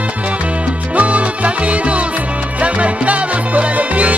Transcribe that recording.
Todos los caminos están marcados por alegría.